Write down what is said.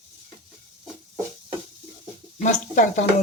ಮಸ್ತ್ ಆಗ್ತಾವ.